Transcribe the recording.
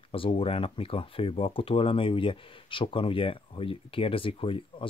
Az órának mik a főbb alkotóelemei. Ugye sokan ugye, hogy kérdezik, hogy az